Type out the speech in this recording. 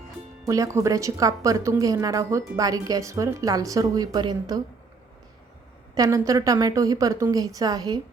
ओल्या खोबऱ्याचे काप परतून घेणार आहोत बारीक गॅसवर लालसर होईपर्यंत. त्यानंतर टमॅटोही परतून घ्यायचा आहे.